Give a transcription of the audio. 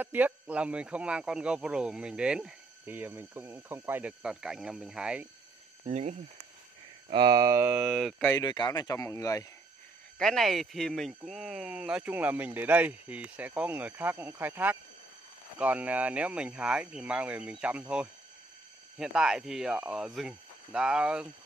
Rất tiếc là mình không mang con GoPro mình đến thì mình cũng không quay được toàn cảnh là mình hái những cây đuôi cáo này cho mọi người. Cái này thì mình cũng nói chung là mình để đây thì sẽ có người khác cũng khai thác. Còn nếu mình hái thì mang về mình chăm thôi. Hiện tại thì ở rừng đã.